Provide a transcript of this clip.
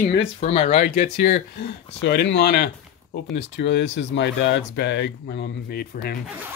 Minutes before my ride gets here, so I didn't want to open this too early. This is my dad's bag my mom made for him.